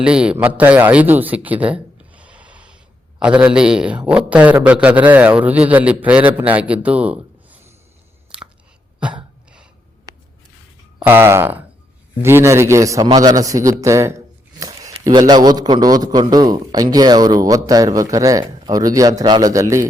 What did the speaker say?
ಮತ್ತಾಯ 5 ಸಿಕ್ಕಿದೆ. ಅದರಲ್ಲಿ ಓದ್ತಾ ಇರಬೇಕಾದ್ರೆ ಅವ್ರ ಹೃದಯದಲ್ಲಿ ಪ್ರೇರೇಪಣೆ ಆಗಿದ್ದು, ಆ ದೀನರಿಗೆ ಸಮಾಧಾನ ಸಿಗುತ್ತೆ. ಇವೆಲ್ಲ ಓದ್ಕೊಂಡು ಓದ್ಕೊಂಡು ಹಂಗೆ ಅವರು ಓದ್ತಾ ಇರ್ಬೇಕಾದ್ರೆ ಅವ್ರ ಹೃದಯಾಂತರಾಳದಲ್ಲಿ.